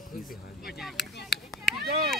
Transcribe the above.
He's behind. Keep going.